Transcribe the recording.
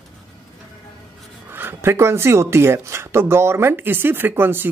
Frequency होती है। तो गवर्नमेंट इसी फ्रीक्वेंसी।